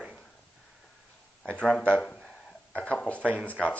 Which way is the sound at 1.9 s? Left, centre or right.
Centre.